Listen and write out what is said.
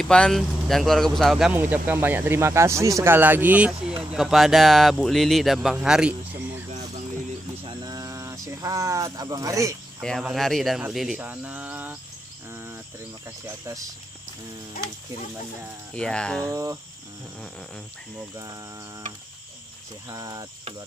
Ipan dan keluarga Busaga mengucapkan banyak terima kasih sekali lagi kepada Bu Lili dan Bang Hari. Semoga Bang Lili di sana sehat, Abang Hari. Ya, Bang Hari dan Bu Lili. Di sana. Terima kasih atas kirimannya. Ya. Aku. Semoga sehat keluarga.